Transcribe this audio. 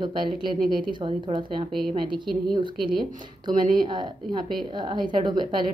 Palette लेने गई थी, सॉरी थोड़ा सा यहाँ पे मैं दिखी नहीं उसके लिए। तो मैंने यहाँ पे eye shadow palette.